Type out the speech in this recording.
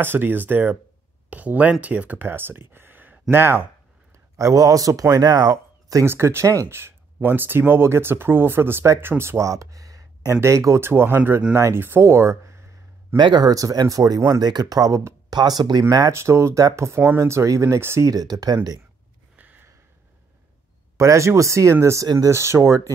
Capacity is there, plenty of capacity. Now, I will also point out things could change. Once T-Mobile gets approval for the spectrum swap and they go to 194 megahertz of N41, they could probably possibly match that performance or even exceed it, depending. But as you will see in this short,